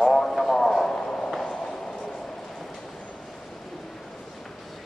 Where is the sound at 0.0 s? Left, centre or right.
Centre.